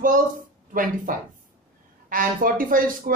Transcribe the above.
1225, and 45 square.